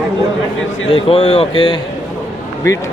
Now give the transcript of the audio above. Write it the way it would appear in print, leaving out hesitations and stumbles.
देखो, okay, beat.